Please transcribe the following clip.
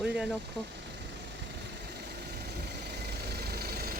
올려놓고.